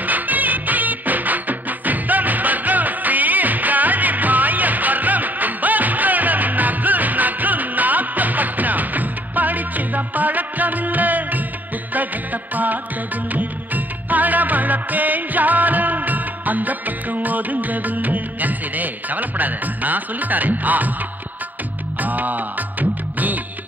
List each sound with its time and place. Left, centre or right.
0.0 s music: right
22.0 s music: right